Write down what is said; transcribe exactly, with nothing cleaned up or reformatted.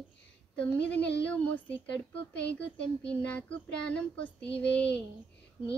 తొమ్మిది నెలలు మోసి కడుపు పేగు తెంపి నాకు ప్రాణం పోస్తివే. నీ.